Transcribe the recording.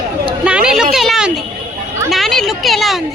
Nani look ఎలా ఉంది? Nani look ఎలా ఉంది?